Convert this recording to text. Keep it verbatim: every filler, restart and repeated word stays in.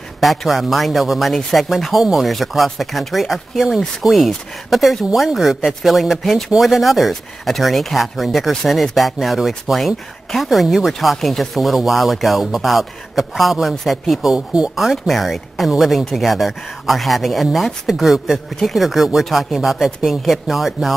Back to our Mind Over Money segment. Homeowners across the country are feeling squeezed, but there's one group that's feeling the pinch more than others. Attorney Catherine Dickerson is back now to explain. Catherine, you were talking just a little while ago about the problems that people who aren't married and living together are having, and that's the group, the particular group we're talking about that's being hit now.